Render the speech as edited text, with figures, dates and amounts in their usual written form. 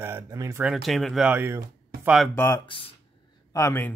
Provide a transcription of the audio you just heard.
I mean, for entertainment value, $5. I mean,